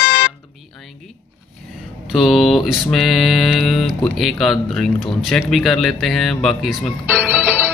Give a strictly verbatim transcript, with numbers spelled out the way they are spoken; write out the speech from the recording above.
भी आएंगी। तो इसमें कोई एक आध रिंगटोन चेक भी कर लेते हैं, बाकी इसमें।